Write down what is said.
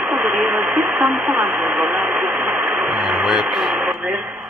And wait.